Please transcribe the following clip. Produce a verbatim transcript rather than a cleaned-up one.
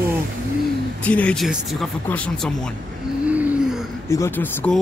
Teenagers, you have a crush on someone. You got to go.